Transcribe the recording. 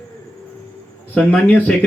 सन्मान्य.